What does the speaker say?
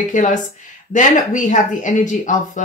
Ridiculous. Then we have the energy of